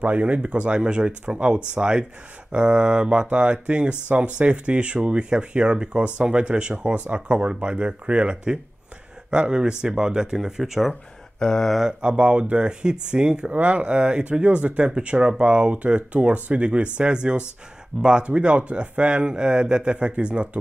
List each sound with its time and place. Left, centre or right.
0.0 s speech: right; by 10.9 s centre
10.9 s speech: centre
12.0 s speech: right